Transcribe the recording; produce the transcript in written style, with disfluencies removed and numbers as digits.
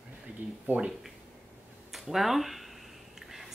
I gave 40. Well,